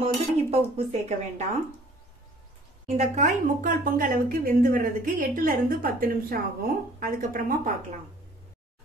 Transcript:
வந்து இப்போ உப்பு சேர்க்க வேண்டாம். இந்த காய் முக்கால் பங்கு அளவுக்கு வெந்து வர்றதுக்கு 8ல இருந்து 10 நிமிஷம் ஆகும். அதுக்கப்புறமா பார்க்கலாம்.